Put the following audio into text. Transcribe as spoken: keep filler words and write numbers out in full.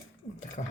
Така.